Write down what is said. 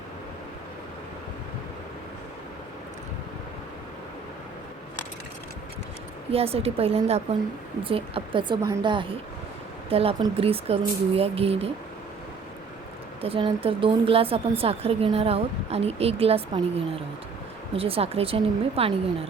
यासाठी पहिल्यांदा आपण जे आप्याचं भांडं आहे त्याला आपण ग्रीस करून घेऊया घीने. त्याच्यानंतर 2 ग्लास आपण साखर घेणार आहोत आणि 1 ग्लास पाणी घेणार आहोत, म्हणजे साखरेच्या निम्मे पाणी घेणार.